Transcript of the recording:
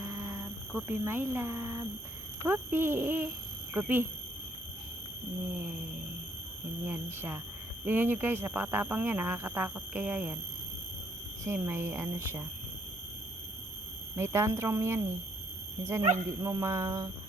Kopi, my love. Kopi. Kopi. Yeah. Ganyan siya. Tingnan nyo guys, napakatapang yan. Nakakatakot kaya yan. Kasi may ano siya. May tantrum yan eh. Minsan hindi mo ma.